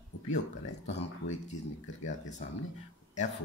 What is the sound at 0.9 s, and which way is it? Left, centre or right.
Speech, centre.